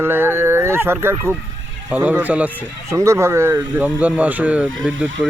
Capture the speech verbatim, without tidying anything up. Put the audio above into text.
এই সরকার খুব ভালোভাবে চালাচ্ছে, সুন্দরভাবে। রমজান মাসে বিদ্যুৎ।